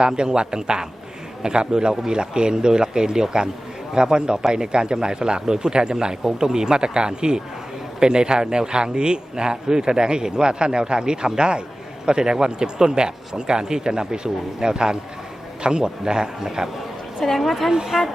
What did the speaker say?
ตามจังหวัดต่างๆนะครับ โดยเราก็มีหลักเกณฑ์โดยหลักเกณฑ์เดียวกันนะครับเพราะฉะนั้นต่อไปในการจำหน่ายสลากโดยผู้แทนจำหน่ายคงต้องมีมาตรการที่ เป็นในทางแนวทางนี้นะฮะคือแสดงให้เห็นว่าถ้าแนวทางนี้ทำได้ ก็แสดงว่ามันจะเป็นต้นแบบของการที่จะนำไปสู่แนวทาง ทั้งหมดนะฮะนะครับ แสดงว่าท่านคาด